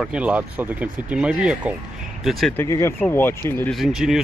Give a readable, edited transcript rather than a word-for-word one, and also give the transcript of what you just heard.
Parking lot so they can fit in my vehicle. That's it. Thank you again for watching. It is Ingenious.